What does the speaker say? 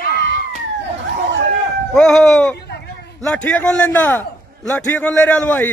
ओहो, लाठी कौन लेंदा? लाठी कौन ले रहा हलवाई?